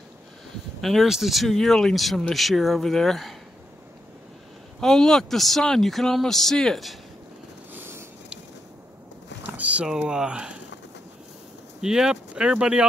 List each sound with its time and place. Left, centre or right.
0.7 s speech: centre
4.7 s speech: centre
7.7 s a sound: right
9.5 s speech: centre
11.8 s speech: centre